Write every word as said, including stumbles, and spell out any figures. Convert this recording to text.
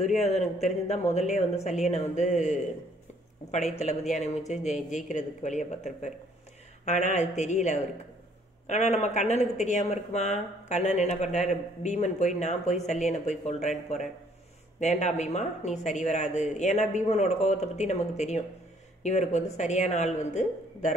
துரியோதனுக்கு தெரிஞ்சிருந்தால் முதல்ல வந்து சல்லியனை வந்து படைத்தளபதியாக நியமித்து ஜெய் ஜெயிக்கிறதுக்கு வழியை பார்த்துருப்பார். ஆனால் அது தெரியல அவருக்கு. ஆனால் நம்ம கண்ணனுக்கு தெரியாமல் இருக்குமா? கண்ணன் என்ன பண்ணுறாரு, பீமன் போய் நான் போய் சல்லியனை போய் கொல்றேன்னு போகிறேன். வேண்டாம் பீமா, நீ சரி வராது. ஏன்னா பீமனோட கோபத்தை பற்றி நமக்கு தெரியும். இவருக்கு வந்து சரியான ஆள் வந்து தர்ம.